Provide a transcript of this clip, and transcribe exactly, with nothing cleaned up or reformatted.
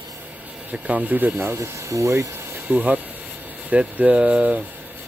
Because I can't do that now, it's way too hot that the.